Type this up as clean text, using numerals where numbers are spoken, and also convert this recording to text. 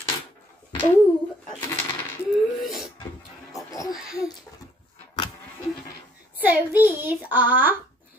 Ooh. So these are